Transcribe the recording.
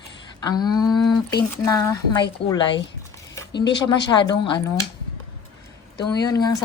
Ang pink na may kulay, hindi siya masyadong ano, itong yun nga.